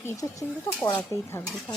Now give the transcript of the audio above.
এঁচোড় চিংড়িটা কড়াতেই থাকবে।